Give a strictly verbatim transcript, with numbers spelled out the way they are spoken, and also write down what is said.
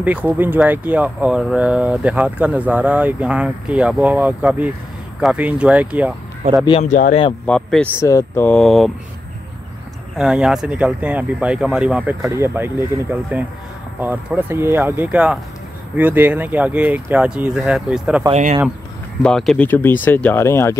भी खूब इंजॉय किया और देहात का नज़ारा, यहाँ की आबो हवा का भी काफ़ी इंजॉय किया। और अभी हम जा रहे हैं वापस, तो यहाँ से निकलते हैं। अभी बाइक हमारी वहाँ पे खड़ी है, बाइक लेके निकलते हैं। और थोड़ा सा ये आगे का व्यू देख लें कि आगे क्या चीज़ है। तो इस तरफ आए हैं हम, बाग के बीचों बीच से जा रहे हैं आगे।